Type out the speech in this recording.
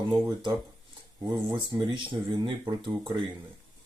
Новий етап восьмирічної війни проти України.